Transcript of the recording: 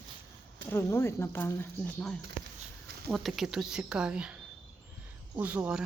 Руйнують, напевне, не знаю. От такі тут цікаві узори.